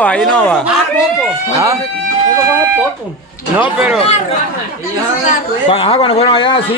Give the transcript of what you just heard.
Ahí no va. ¿Ah? No, pero. Ajá, cuando fueron allá, sí.